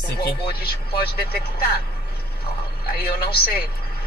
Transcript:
O algoritmo pode detectar. Aí eu não sei.